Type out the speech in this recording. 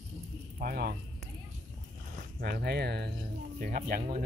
Quá ngon. Bạn thấy sự hấp dẫn của.